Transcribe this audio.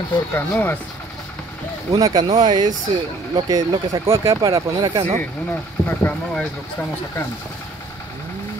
Por canoas. Una canoa es lo que sacó acá para poner acá, ¿no? Sí, una canoa es lo que estamos sacando.